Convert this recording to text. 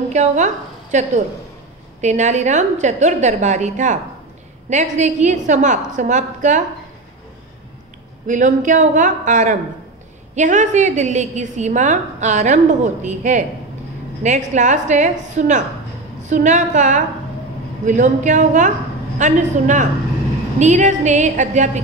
क्या होगा? चतुर। तेनालीराम चतुर दरबारी था। नेक्स्ट देखिए समाप्त। समाप्त का विलोम क्या होगा? आरंभ। यहाँ से दिल्ली की सीमा आरंभ होती है। नेक्स्ट लास्ट है सुना। सुना का विलोम क्या होगा? अनसुना। नीरज ने अध्यापिका।